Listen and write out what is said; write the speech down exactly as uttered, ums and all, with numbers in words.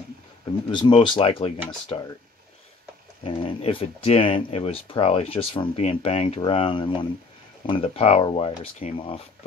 It was most likely gonna start. And if it didn't, it was probably just from being banged around and one, one of the power wires came off.